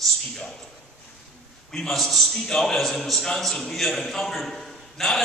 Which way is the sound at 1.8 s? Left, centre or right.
Centre.